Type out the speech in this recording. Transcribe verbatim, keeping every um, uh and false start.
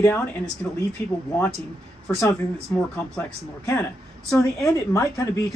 Down, and it's gonna leave people wanting for something that's more complex than Lorcana. So in the end, it might kind of be